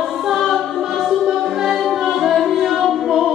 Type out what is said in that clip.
Las almas, un momento de mi amor.